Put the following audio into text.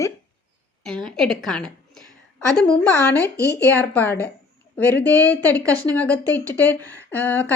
എടുക്കാണ്. അത് മുമ്പാണ് ഈ ഏർപ്പാട്. വെറുതെ തടിക്കഷ്ണം അകത്ത് ഇട്ടിട്ട്.